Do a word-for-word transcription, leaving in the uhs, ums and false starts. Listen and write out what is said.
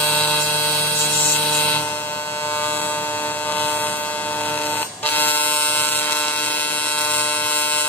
(no speech)